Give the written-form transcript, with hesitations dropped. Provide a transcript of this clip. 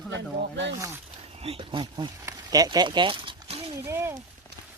แกะแกะแกะ นี่เด้